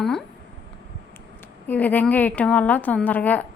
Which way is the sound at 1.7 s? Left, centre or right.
Centre.